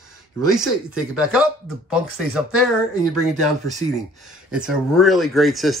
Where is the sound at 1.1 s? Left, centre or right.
Centre.